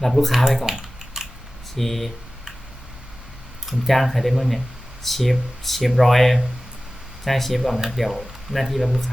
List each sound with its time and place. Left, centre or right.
0.0 s speech: centre
0.6 s typing: centre
1.7 s speech: centre
3.8 s speech: centre